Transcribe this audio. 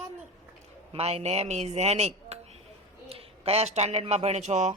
My name is Henik. કયા સ્ટાન્ડર્ડમાં ભણે છો?